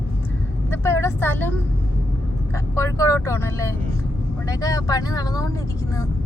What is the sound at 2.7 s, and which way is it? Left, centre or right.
Speech, centre.